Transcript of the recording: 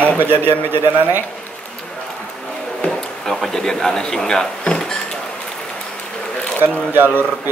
Mau kejadian-kejadian aneh? Kalau kejadian aneh sih enggak. Kan jalur.